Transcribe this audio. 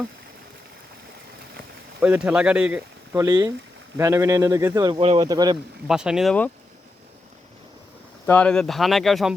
ওই যে ঠেলা গাড়ি ট্রলি ভ্যানে নিয়ে গেছে, পরে ওতে করে বাসায় নিয়ে যাবো। তো আর এই যে ধান একেবারে।